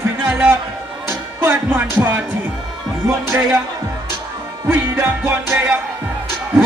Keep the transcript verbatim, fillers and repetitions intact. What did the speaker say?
In a lap, bad man party, rum there, weed and gun there.